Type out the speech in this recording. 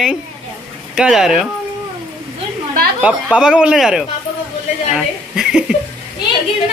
कहाँ जा रहे हो? पापा को बोलने जा रहे हो? पापा को बोलने जा रहे हैं।